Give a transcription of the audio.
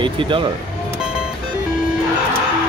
$80.